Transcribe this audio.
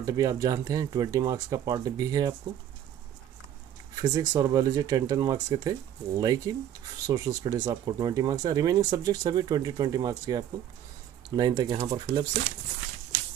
भी आप जानते हैं 20 मार्क्स का पार्ट भी है आपको। फिजिक्स और बायोलॉजी 10-10 मार्क्स के थे, लेकिन सोशल स्टडीज़ आपको 20 मार्क्स है। रिमेनिंग सब्जेक्ट सभी 20-20 मार्क्स के आपको 9 तक यहाँ पर फिलअप से।